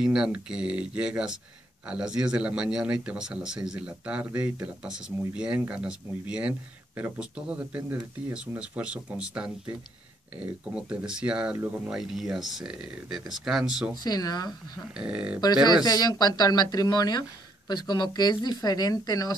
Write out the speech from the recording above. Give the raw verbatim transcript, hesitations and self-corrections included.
Que llegas a las diez de la mañana y te vas a las seis de la tarde y te la pasas muy bien, ganas muy bien, pero pues todo depende de ti, es un esfuerzo constante. Eh, como te decía, luego no hay días eh, de descanso. Sí, ¿no? Ajá. Por eso Eh, pero es, decía yo en cuanto al matrimonio, pues como que es diferente, ¿no? O